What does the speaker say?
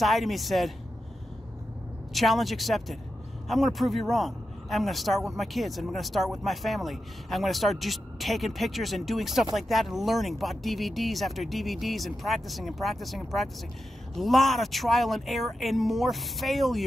Of me said, challenge accepted. I'm going to prove you wrong. I'm going to start with my kids. I'm going to start with my family. I'm going to start just taking pictures and doing stuff like that and learning. Bought DVDs after DVDs and practicing and practicing and practicing. A lot of trial and error and more failure.